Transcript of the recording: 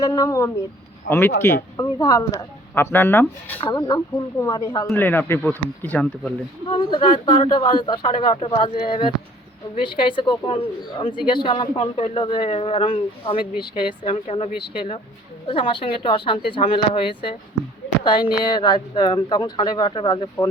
ছেলের নাম অমিত। অমিত কি? অমিত হালদার। আপনার নাম? আমার নাম ফুলকুমারী হালদার। শুনলেন আপনি প্রথম কি জানতে পারলেন? আমি তো রাত 12টা বাজে, তো 12:30 বাজে। এবার বিষ খাইছে কখন আমি জিজ্ঞেস করলাম, ফোন করলো যে এরম অমিত বিষ খেয়েছে। আমি কেন বিষ খেলো? বলছে আমার সঙ্গে একটু অশান্তি ঝামেলা হয়েছে, তাই নিয়ে রাত তখন 12:30 বাজে ফোন।